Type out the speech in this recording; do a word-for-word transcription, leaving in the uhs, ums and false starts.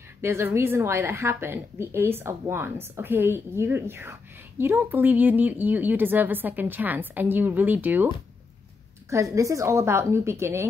There's a reason why that happened. The Ace of Wands. Okay, you, you, you don't believe you need, you, you deserve a second chance, and you really do. Because this is all about new beginning.